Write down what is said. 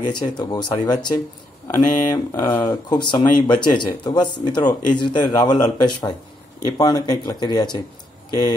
છે, તો બહુ સારી વાત છે અને ખૂબ સમય બચે છે. તો બસ મિત્રો, એ જ રીતે રાવલ અલ્પેશભાઈ એ પણ કંઈક લખી રહ્યા છે કે.